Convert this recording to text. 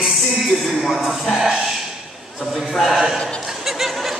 Instinctively want to catch. Something fragile.